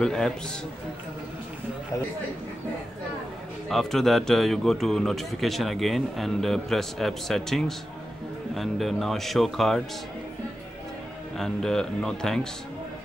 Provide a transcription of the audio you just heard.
Apps. After that you go to notification again and press app settings, and now show cards and no thanks.